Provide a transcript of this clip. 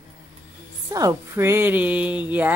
So pretty.